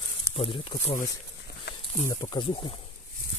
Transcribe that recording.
Подряд копалась. Не на показуху.